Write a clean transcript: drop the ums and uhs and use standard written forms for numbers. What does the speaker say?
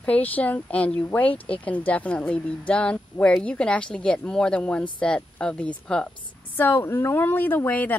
Patient and you wait, it can definitely be done where you can actually get more than one set of these pups. So normally the way that